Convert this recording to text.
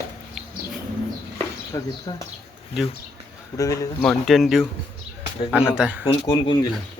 Due. कुठे गेले? Mountain Dew आणत आहे. कोण कोण कोण गेलं?